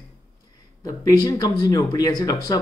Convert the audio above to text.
The patient comes in your OPD and says, Doctor,